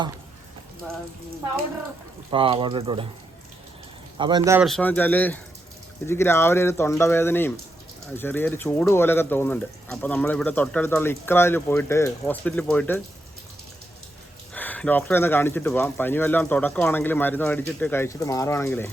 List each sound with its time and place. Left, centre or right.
2.3 s speech: centre
4.2 s speech: centre
14.5 s speech: centre